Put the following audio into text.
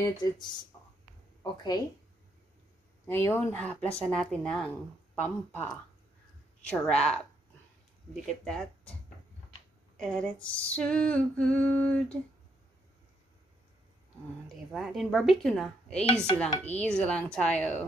It's okay. Ngayon, haplasan natin ng pampa sarap. Look at that. And it's so good. Diba? Then barbecue na. Easy lang tayo.